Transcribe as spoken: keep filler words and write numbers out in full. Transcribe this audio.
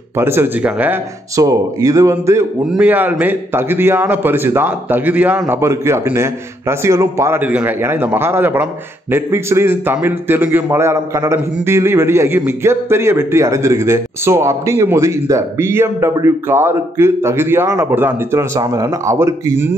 பரிசளிச்சிருக்காங்க. So இது வந்து உண்மையாலுமே தகுதியான பரிசு தான், தகுதியான நபருக்கு அப்படின்னு ரசிகர்களும் பாராட்டியிருக்காங்க. ஏன்னா இந்த மகாராஜா படம் நெட்ஃபிளிக்ஸ்லேயும் தமிழ், தெலுங்கு, மலையாளம், கன்னடம், ஹிந்திலையும் வெளியாகி மிகப்பெரிய வெற்றி அடைந்திருக்குது. ஸோ அப்படிங்கும் போது இந்த பிஎம்டபிள்யூ காருக்கு தகுதியான நபர் தான் நித்திலன் சாமிநாதன். அவருக்கு இந்த